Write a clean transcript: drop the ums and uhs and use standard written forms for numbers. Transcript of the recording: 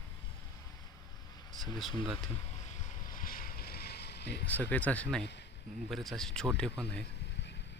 असं दिसून जातील. हे सगळेच असे नाहीत, बरेच असे छोटे पण आहेत.